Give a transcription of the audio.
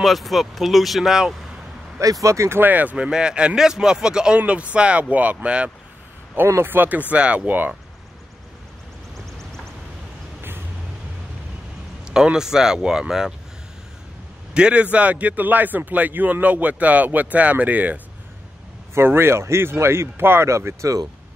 Much for pollution out. They fucking Klansmen, man. And this motherfucker on the sidewalk, man. On the fucking sidewalk. On the sidewalk, man. Get the license plate. You don't know what time it is. For real. He's part of it too.